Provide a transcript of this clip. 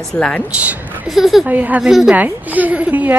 Lunch. Are you having lunch? Yeah.